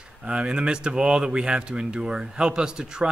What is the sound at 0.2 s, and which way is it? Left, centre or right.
Speech, right.